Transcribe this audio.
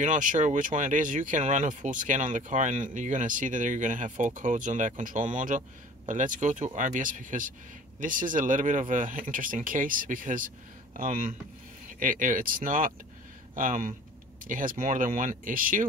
You're not sure which one it is, you can run a full scan on the car and you're going to see that you're going to have fault codes on that control module. But let's go to RVS because this is a little bit of an interesting case because it's not, it has more than one issue.